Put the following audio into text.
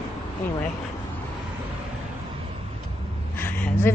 Anyway.